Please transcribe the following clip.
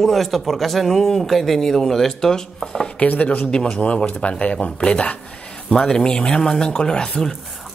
Uno de estos por casa, nunca he tenido uno de estos, que es de los últimos nuevos de pantalla completa. Madre mía, me la mandan en color azul.